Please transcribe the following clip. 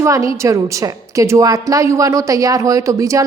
સમજવાની જરૂર છે કે જો આટલા યુવાનો તૈયાર હોય તો બીજા.